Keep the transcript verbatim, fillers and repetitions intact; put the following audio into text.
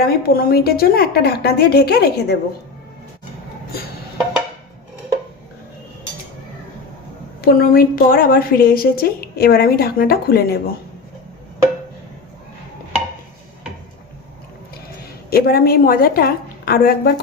আমি পনেরো মিনিটের জন্য একটা ঢাকনা দিয়ে ঢেকে রেখে দেব। পনেরো মিনিট পর আবার ফিরে এসেছি। এবার আমি ঢাকনাটা খুলে নেব। এবার আমি এই ময়দাটা আরও একবার।